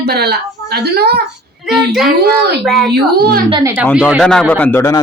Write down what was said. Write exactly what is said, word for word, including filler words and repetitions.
ಬರಲ್ಲ ಅದನ್ನು. You you ಅಂತಾನೆ. ಅವ್ನು ದೊಡ್ಡನಾಗ್ಬೇಕಂತ, ದೊಡ್ಡನ.